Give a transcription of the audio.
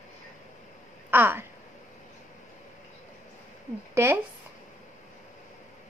R. Des.